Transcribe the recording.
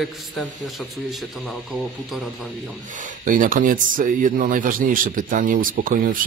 Wstępnie szacuje się to na około 1,5-2 miliony. No i na koniec jedno najważniejsze pytanie. Uspokojmy